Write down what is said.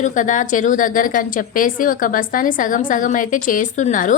కదా చెరువు దగ్గరకు అని చెప్పేసి ఒక బస్తాని సగం సగం అయితే చేస్తున్నారు.